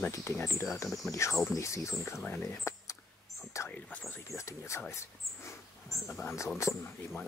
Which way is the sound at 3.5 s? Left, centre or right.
Left.